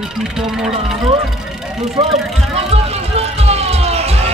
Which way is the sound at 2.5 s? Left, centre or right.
Right.